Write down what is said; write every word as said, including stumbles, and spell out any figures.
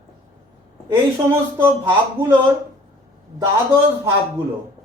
এই সমস্ত ভাবগুলোর দ্বাদশ ভাবগুলো।